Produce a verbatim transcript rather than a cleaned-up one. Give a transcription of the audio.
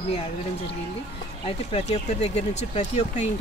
అడగడం జరిగింది. అయితే ప్రతి ఒక్కరి దగ్గర నుంచి ప్రతి ఒక్క ఇంటి.